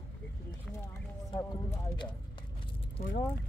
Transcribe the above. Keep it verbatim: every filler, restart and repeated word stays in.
کجا؟